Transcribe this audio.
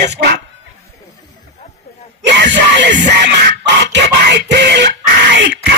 Yesu alisema, "Occupy till I come."